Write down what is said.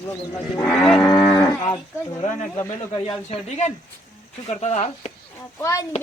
બંગલા જેવું, ઠીક હે ને? આ ઢોરાને ગમેલું કરી આલશે, ઠીક હે ને? શું કરતા હતા હાલ? કોઈ નહીં.